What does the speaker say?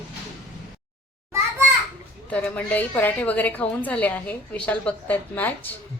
तर मंडळी, पराठे वगैरे खाऊन झाले आहे. विशाल बघतात मॅच.